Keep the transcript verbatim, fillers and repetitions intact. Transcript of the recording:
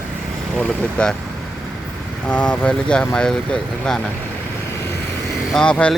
Ô, lực lịch đây. À, phải lấy ra mày chạy là này. À, phải.